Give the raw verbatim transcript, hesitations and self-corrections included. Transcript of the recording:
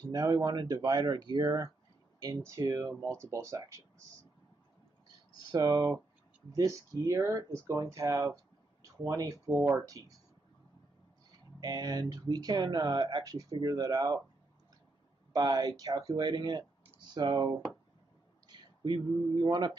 Now we want to divide our gear into multiple sections. So this gear is going to have twenty-four teeth. And we can uh, actually figure that out by calculating it. So we, we want to